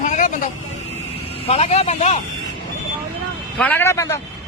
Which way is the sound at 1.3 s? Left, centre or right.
Left.